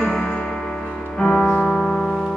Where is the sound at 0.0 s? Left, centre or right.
Centre.